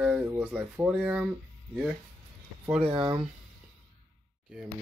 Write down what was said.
It was like 40 amp. Yeah, 40 amp.